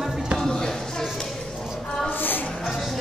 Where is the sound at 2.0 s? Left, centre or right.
Left.